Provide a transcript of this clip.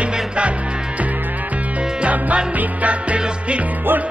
Inventar la manica de los Kid.